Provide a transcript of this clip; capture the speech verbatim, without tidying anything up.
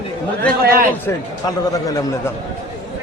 মুখে কথা বলছেন, ফালতু কথা কইলাম না, যান।